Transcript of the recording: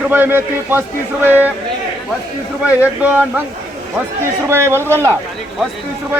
रुपये मेथी, 35 रुपये, 35 रुपये, एक दोन मग 35 रुपये बोलत बोलला, 35 रुपये.